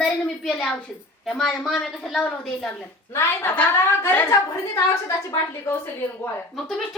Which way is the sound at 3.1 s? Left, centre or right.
Left.